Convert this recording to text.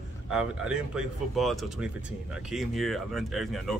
I didn't play football until 2015. I came here, I learned everything I know.